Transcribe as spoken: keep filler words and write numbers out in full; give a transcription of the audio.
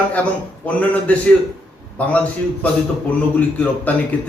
এবং অন্যান্য দেশে বাংলাদেশি উৎপাদিত পণ্যগুলিকে রপ্তানি ক্ষেত্রে।